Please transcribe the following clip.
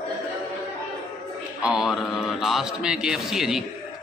और लास्ट में KFC है जी।